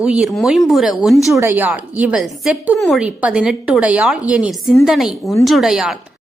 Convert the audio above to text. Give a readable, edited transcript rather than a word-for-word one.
உயிர் மொயம்புற ஒன்றுடையாள் இவள் செப்புமொழி 18உடையாள் எனிற் சிந்தனை ஒன்றுடையாள்.